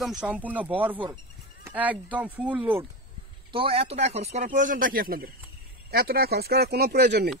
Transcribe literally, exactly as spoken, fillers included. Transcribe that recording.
একদম সম্পূর্ণ ভরপুর, একদম ফুল লোড। তো এত টাকা খরচ করার প্রয়োজনটা কি আপনাদের? এত টাকা খরচ করার কোনো প্রয়োজন নেই।